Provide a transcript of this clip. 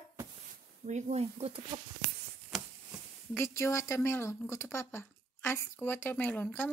Where you going? Go to Papa. Get your watermelon. Go to Papa. Ask watermelon. Come.